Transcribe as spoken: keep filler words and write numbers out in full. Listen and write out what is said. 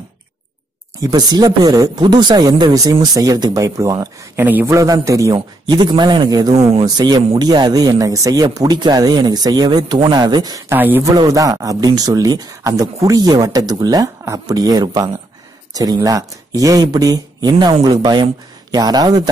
இப்ப சில பேரு புதுசா எந்த விஷயமும் செய்யறதுக்கு பயப்படுவாங்க. எனக்கு இவ்வளவுதான் தெரியும், இதுக்கு மேல எனக்கு எதுவும் செய்ய முடியாது, எனக்கு செய்ய பிடிக்காது, எனக்கு செய்யவே தோணாது, நான் இவ்வளவுதான் அப்படின்னு சொல்லி அந்த குறுகிய வட்டத்துக்குள்ள அப்படியே இருப்பாங்க. சரிங்களா? ஏன் இப்படி? என்ன உங்களுக்கு பயம்? யாராவது